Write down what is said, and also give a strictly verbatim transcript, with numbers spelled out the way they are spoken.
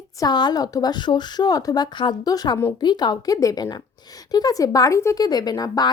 চাল অথবা শস্য অথবা খাদ্য সামগ্রী কাউকে দেবে না, ঠিক আছে? বাড়ি থেকে দেবে না।